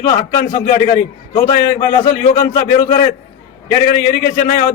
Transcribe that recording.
हक्काने सांगतो या ठिकाणी 14 पाहिलं असेल, युवकांचा बेरोजगार आहेत या ठिकाणी, इरिगेशन नाही.